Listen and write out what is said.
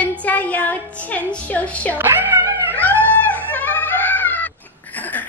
人家要牵手手。